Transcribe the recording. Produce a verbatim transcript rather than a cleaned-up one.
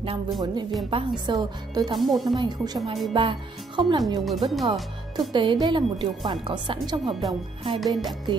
Nam với huấn luyện viên Park Hang-seo tới tháng một năm hai nghìn không trăm hai mươi ba không làm nhiều người bất ngờ. Thực tế, đây là một điều khoản có sẵn trong hợp đồng hai bên đã ký.